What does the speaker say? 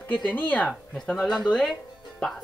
Que tenía. Me están hablando de